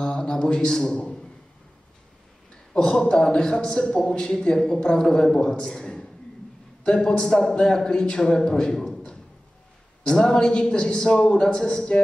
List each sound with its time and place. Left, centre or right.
0.0 s a man's voice: centre
2.7 s a man's voice: centre
10.0 s a man's voice: centre